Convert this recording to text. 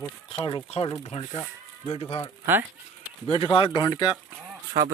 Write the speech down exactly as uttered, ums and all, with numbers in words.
खालो खालो ढोंढका बेटखाल। हाँ? बेटखाल ढोंढका। सब।